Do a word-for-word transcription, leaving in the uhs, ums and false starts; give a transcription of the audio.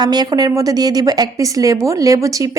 আমি এখন এর মধ্যে দিয়ে দিব এক পিস লেবু। লেবু চিপে।